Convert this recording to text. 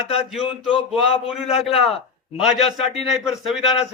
हातात घेऊन तो बुवा बोलू लागला, माझ्यासाठी नाही पण संविधानासाठी.